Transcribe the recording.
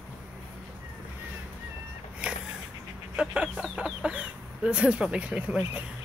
This is probably gonna be the most